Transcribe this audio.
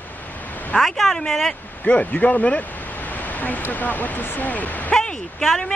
I got a minute. Good. You got a minute? I forgot what to say. Hey, got a minute?